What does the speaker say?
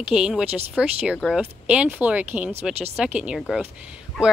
Cane, which is first year growth, and floricanes, which is second year growth.